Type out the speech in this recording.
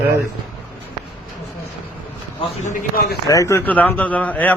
একটু একটু দাঁড়ান তো, দাঁড়ান। এই।